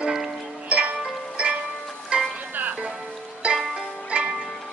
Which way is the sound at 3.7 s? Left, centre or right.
Centre.